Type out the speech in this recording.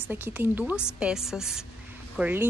Esse daqui tem duas peças, cor